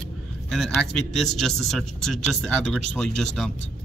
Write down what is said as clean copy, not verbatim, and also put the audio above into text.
And then activate this just to search, just to add the ritual spell you just dumped.